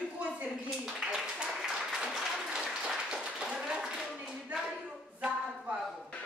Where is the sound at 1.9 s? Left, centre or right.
Centre.